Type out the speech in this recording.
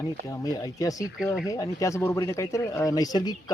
आणि म्हणजे ऐतिहासिक हे आणि त्याचबरोबरीने काहीतरी नैसर्गिक.